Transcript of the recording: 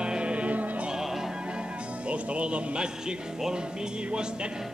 Most of all the magic for me was that.